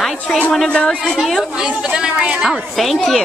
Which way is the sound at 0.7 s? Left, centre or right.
Centre.